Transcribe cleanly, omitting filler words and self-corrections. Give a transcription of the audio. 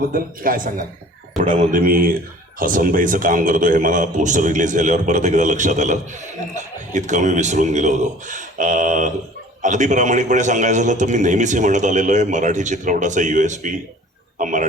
बद्दल काय सांगाल? चित्रपटामध्ये मी हसनभाईचं काम करतो हे मला पोस्टर रिलीज झाल्यावर परत एकदा लक्षात आलं. इतकं मी विसरून गेलो होतो. अगदी प्रामाणिकपणे सांगायचं झालं तर मी नेहमीच हे म्हणत आलेलो आहे, मराठी चित्रपटाचा USP हा मराठी.